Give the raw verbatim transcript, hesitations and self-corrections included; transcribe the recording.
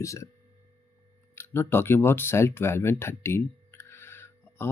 Now talking about cell twelve and thirteen.